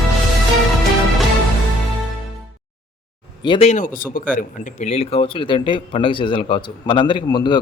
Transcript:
ఏదైనా ఒక శుభకార్యం అంటే పెళ్ళిళ్ళు కావచ్చు, లేదంటే పండగ సీజన్లు కావచ్చు, మనందరికీ ముందుగా.